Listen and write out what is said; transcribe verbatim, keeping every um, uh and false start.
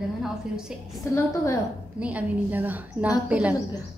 लगाना और फिर उससे तो लग तो गया। नहीं, अभी नहीं लगा, नाक पे लग गया।